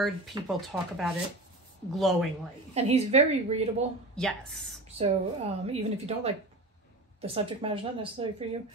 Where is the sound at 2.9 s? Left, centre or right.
Centre.